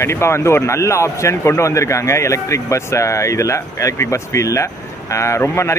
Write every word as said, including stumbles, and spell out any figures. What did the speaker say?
கண்டிப்பாக வந்து ஒரு நல்ல ஆப்ஷன் கொண்டு வந்திருக்காங்க எலக்ட்ரிக் பஸ் இதில் எலக்ட்ரிக் பஸ் ஃபீல்டில் ரொம்ப நிறைய.